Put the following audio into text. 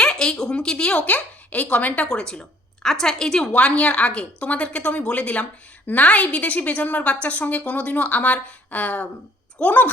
এই হুমকি দিয়ে ওকে এই কমেন্টটা করেছিল। আচ্ছা, এই যে 1 ইয়ার আগে তোমাদেরকে তো আমি বলে দিলাম না, এই বিদেশি বেজন্মার বাচ্চার সঙ্গে কোনোদিনও আমার কোনো।